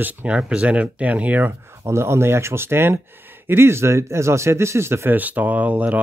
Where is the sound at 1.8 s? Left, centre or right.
Right.